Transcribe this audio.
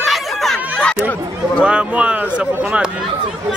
Ouais, moi, c'est Fofana Ali.